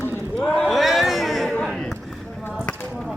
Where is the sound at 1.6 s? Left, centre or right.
Centre.